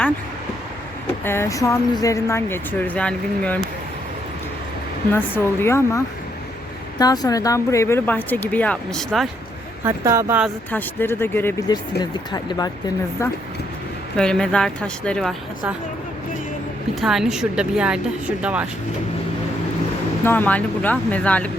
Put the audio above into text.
Şu an üzerinden geçiyoruz, yani bilmiyorum nasıl oluyor ama daha sonradan burayı böyle bahçe gibi yapmışlar. Hatta bazı taşları da görebilirsiniz dikkatli baktığınızda. Böyle mezar taşları var. Hatta bir tane şurada bir yerde, şurada var. Normalde bura mezarlık.